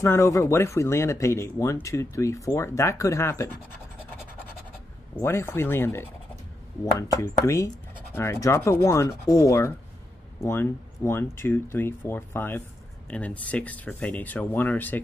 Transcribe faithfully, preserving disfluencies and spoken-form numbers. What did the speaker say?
Not over. What if we land a payday? One, two, three, four. That could happen. What if we land it? One, two, three. All right, drop a one or one, one, two, three, four, five, and then six for payday. So one or six.